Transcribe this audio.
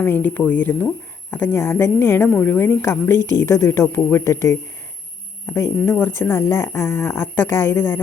വേണ്ടി പോയിരുന്നു. അപ്പം ഞാൻ തന്നെയാണ് മുഴുവനും കംപ്ലീറ്റ് ചെയ്തത് കേട്ടോ പൂവിട്ടിട്ട്. അപ്പോൾ ഇന്ന് കുറച്ച് നല്ല അത്തൊക്കെ ആയത് കാരണം.